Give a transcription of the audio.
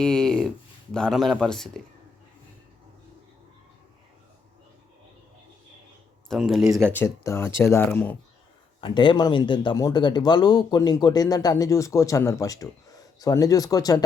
దారుణమైన పరిస్థితి. మొత్తం గలీజ్గా చెత్త చెదారము. అంటే మనం ఇంత ఇంత అమౌంట్ కట్టి వాళ్ళు కొన్ని ఇంకోటి ఏంటంటే అన్నీ చూసుకోవచ్చు అన్నారు ఫస్ట్. సో అన్నీ చూసుకోవచ్చు అంటే.